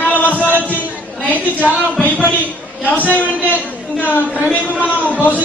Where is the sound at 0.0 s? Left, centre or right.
Left.